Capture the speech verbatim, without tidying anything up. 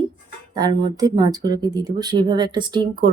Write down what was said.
তার মধ্যে মাছগুলোকে দিয়ে দেবো। সেইভাবে একটা স্টিম করব।